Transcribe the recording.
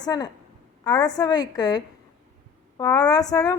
அரசவைக்கு Parasara.